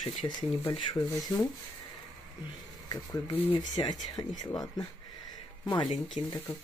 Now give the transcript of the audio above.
Сейчас я небольшой возьму. Какой бы мне взять? Ладно. Маленький, да.